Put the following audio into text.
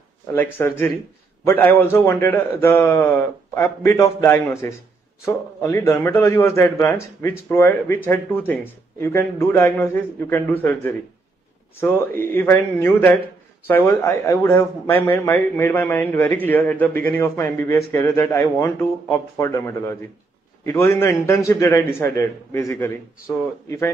like surgery, but I also wanted a bit of diagnosis. So only dermatology was that branch which had two things. You can do diagnosis, you can do surgery. So if I knew that, so I would have made my mind very clear at the beginning of my MBBS career that I want to opt for dermatology. It was in the internship that I decided basically. So if I